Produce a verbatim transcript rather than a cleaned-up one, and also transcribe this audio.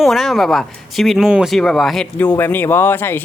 นะแบบว่าชีวิตหมู่สิแบบว่าเฮ็ดอยู่แบบนี้บ่ใช้